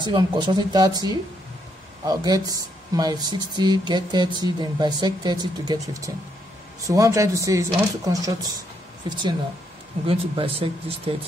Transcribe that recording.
If I'm constructing 30, I'll get my 60, get 30, then bisect 30 to get 15. So what I'm trying to say is I want to construct 15 now. I'm going to bisect this 30.